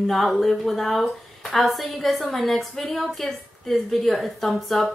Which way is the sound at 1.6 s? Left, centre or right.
Centre.